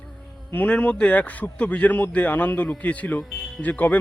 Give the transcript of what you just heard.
মনের মধ্যে এক সুপ্ত বীজের মধ্যে আনন্দ লুকিয়েছিল যে কবে।